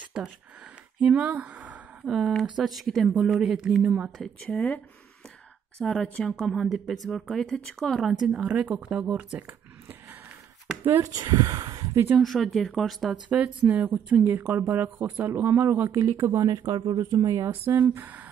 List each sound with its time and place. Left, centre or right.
0.2 s speech: centre
2.0 s speech: centre
3.8 s speech: centre
4.5 s speech: centre
8.5 s speech: right
11.0 s speech: right
11.9 s speech: right
12.2 s speech: centre
13.1 s speech: centre; by 16.5 s right
16.5 s speech: right
17.0 s speech: right
17.5 s speech: right